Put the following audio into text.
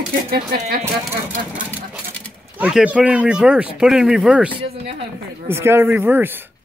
Okay, put it in reverse. Put it in reverse. He doesn't know how to put it in reverse. It's got to reverse.